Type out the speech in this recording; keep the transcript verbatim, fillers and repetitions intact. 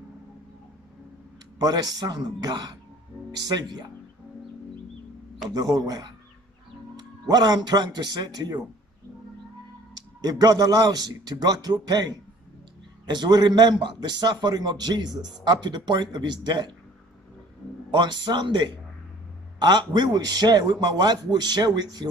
but a Son of God, Savior of the whole world. What I'm trying to say to you, if God allows you to go through pain, as we remember the suffering of Jesus up to the point of his death, on Sunday, I, we will share with my wife will share with you.